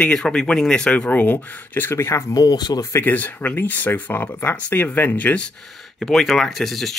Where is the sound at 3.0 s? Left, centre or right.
Left.